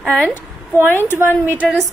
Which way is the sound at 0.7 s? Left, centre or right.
Left.